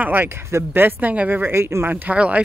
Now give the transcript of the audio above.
Not like the best thing I've ever ate in my entire life.